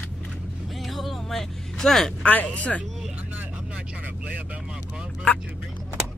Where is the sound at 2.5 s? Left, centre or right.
Centre.